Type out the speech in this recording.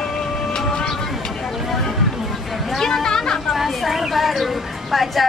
Pasar Baru, pacar.